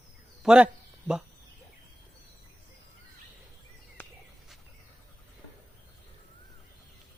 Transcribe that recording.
പോരെ, ബാ.